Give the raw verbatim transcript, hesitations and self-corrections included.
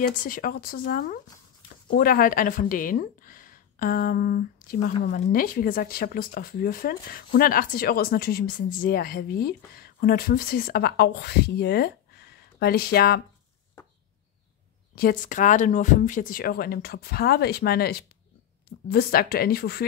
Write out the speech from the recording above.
vierzig Euro zusammen. Oder halt eine von denen. Ähm, die machen wir mal nicht. Wie gesagt, ich habe Lust auf Würfeln. hundertachtzig Euro ist natürlich ein bisschen sehr heavy. hundertfünfzig ist aber auch viel, weil ich ja jetzt gerade nur fünfundvierzig Euro in dem Topf habe. Ich meine, ich wüsste aktuell nicht, wofür